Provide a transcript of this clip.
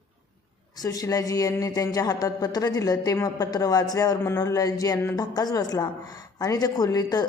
सुशीलाजी यांनी त्यांच्या हातात पत्र दिलं. ते पत्र वाचल्यावर मनोहरलालजी यांना धक्काच बसला आणि ते खोलीत.